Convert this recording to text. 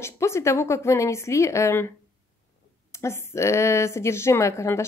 Значит, после того, как вы нанесли содержимое карандаша,